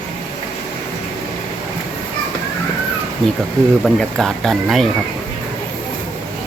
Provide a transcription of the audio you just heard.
นี่ก็คือบรรยากาศด้านในครับ